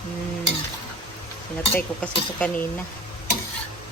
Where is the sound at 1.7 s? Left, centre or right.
Centre.